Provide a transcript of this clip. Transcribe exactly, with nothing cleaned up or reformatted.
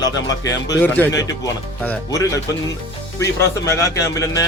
നമ്മളെ ക്യാമ്പ് തീർച്ചയായിട്ടും. കണ്ടിന്യൂ ആയിട്ട് പോവാണ്. അതെ. ഒരു ഇപ്പം ഇപ്പൊ ഈ പ്രാവശ്യം മെഗാ ക്യാമ്പിൽ തന്നെ.